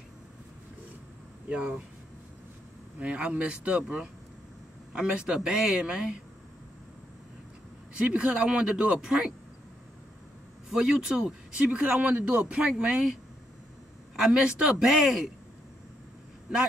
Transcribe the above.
Y'all, man, I messed up, bro. I messed up bad, man. See, because I wanted to do a prank for YouTube. See, because I wanted to do a prank, man. I messed up bad. Not.